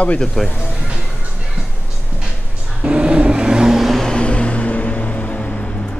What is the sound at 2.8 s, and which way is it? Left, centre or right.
Vehicle, right.